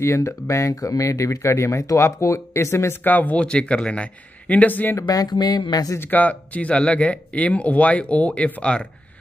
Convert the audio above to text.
Bank में debit card EMI, तो आपको SMS का वो चेक कर लेना है। इंडसइंड बैंक में मैसेज का चीज़ अलग है, MYOFR।